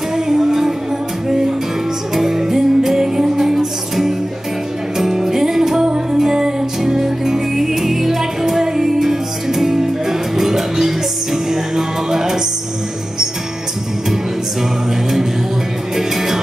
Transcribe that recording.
Saying all my prayers, been begging in the street, been hoping that you look at me like the way you used to be. Well, I've been singing all our songs till the words are ran out.